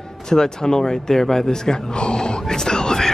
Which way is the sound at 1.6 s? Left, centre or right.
Left.